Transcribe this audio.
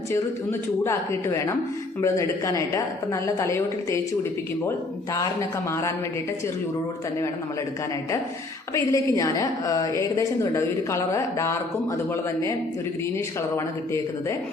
ഒന്ന് ചൂടാക്കിയിട്ട് വേണം നമ്മളൊന്ന് എടുക്കാനായിട്ട്. അപ്പം നല്ല തലയോട്ടിൽ തേച്ച് പിടിപ്പിക്കുമ്പോൾ താരനൊക്കെ മാറാൻ വേണ്ടിയിട്ട് ചെറു ചൂടോടുകൂടി തന്നെ വേണം നമ്മൾ എടുക്കാനായിട്ട്. അപ്പോൾ ഇതിലേക്ക് ഞാൻ ഏകദേശം കണ്ടോ, ഈ ഒരു കളറ് ഡാർക്കും അതുപോലെ തന്നെ ഒരു ഗ്രീനിഷ് കളറുമാണ് കിട്ടിയേക്കുന്നത്.